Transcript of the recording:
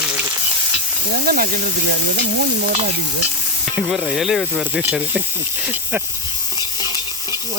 எங்கே நான் கிண்டுறது தெரியாது, ஏதோ மூஞ்சி முதல்ல அடிக்குது. இலையை வச்சு வரது.